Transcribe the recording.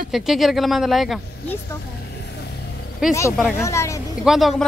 ¿Qué quiere que le mande la Eka? Listo. Listo, ¿para qué? ¿Y cuánto va a comprar?